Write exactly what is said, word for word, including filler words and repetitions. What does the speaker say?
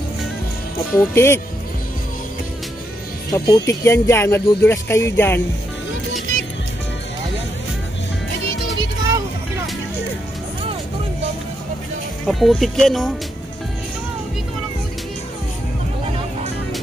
Maputik. Maputik yan dyan. Madudulas kayo dyan. Maputik! Ay, dito, dito tayo. Sa kabila. Maputik yan, oh. Dito, dito, walang putik dito.